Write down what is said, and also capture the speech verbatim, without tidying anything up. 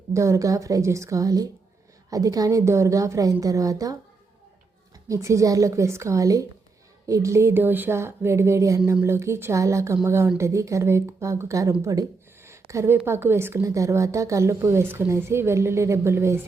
దోరగా ఫ్రై చేసుకోవాలి. అది కానీ దోరగా ఫ్రై అయిన తర్వాత మిక్సీ జార్లోకి వేసుకోవాలి. ఇడ్లీ, దోశ, వేడివేడి అన్నంలోకి చాలా కమ్మగా ఉంటుంది కరివేపాకు కారం పొడి. కరివేపాకు వేసుకున్న తర్వాత కల్లుప్పు వేసుకునేసి వెల్లుల్లి రెబ్బలు వేసి.